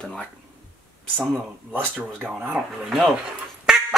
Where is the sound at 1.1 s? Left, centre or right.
Centre.